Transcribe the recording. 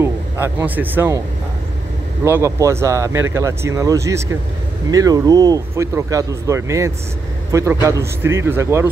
A concessão, logo após a América Latina Logística, melhorou, foi trocado os dormentes, foi trocado os trilhos, agora.